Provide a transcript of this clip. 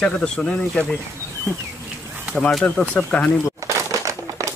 का तो सुने नहीं कभी। टमाटर तो सब कहानी।